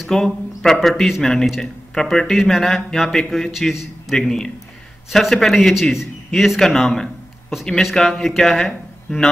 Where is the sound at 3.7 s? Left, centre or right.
Centre.